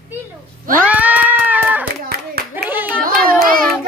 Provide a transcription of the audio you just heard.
Wow! 3, 2.